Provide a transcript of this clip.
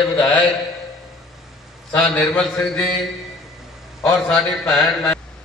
ودھائک سر نرمل سنگھ جی اور ساڈی بھین۔